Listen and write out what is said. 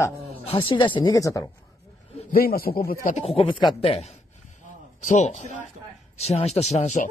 走り出して逃げちゃったの。で、今そこぶつかって、ここぶつかって。そう。知らん人知らん人。